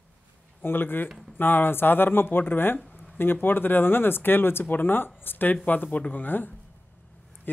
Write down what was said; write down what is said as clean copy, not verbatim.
உங்களுக்கு நான் சாதாரணமாக போட்டுருவேன். நீங்கள் போட தெரியாதவங்க இந்த ஸ்கேல் வச்சு போடணும்னா ஸ்ட்ரைட் பார்த்து போட்டுக்கோங்க.